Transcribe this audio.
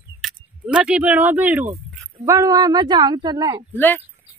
मैं की बनवा बीड़ो। बनवा मैं जाऊं चले। ले।